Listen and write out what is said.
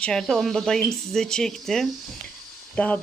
İçeride. Onu da dayım size çekti. Daha.